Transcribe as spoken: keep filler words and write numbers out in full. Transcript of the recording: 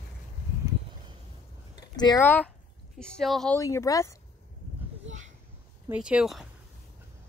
Vera, you still holding your breath? Yeah. Me too.